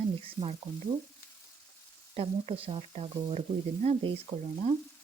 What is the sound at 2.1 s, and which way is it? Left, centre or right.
Speech, right.